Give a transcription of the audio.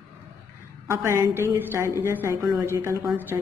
A parenting style is a psychological construct.